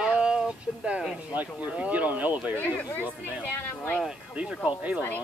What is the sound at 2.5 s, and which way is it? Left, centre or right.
Speech, left.